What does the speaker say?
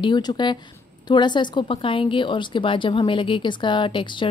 हो चुका है। थोड़ा सा इसको पकाएंगे और उसके बाद जब हमें लगे कि इसका टेक्सचर